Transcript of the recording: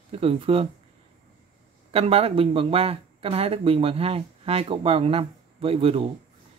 Tất cả bình phương. Căn 3 đất bình bằng 3, căn 2 đất bình bằng 2, 2 cộng 3 bằng 5, vậy vừa đủ.